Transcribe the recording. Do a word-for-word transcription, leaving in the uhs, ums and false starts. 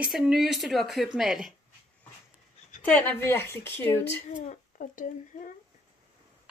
Den nyeste, du har købt, Malle. Den er virkelig cute. Den her og den her.